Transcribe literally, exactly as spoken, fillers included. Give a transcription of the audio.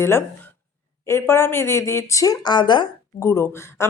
দিলাম। এরপর আমি দিয়ে দিচ্ছি আদা গুঁড়ো।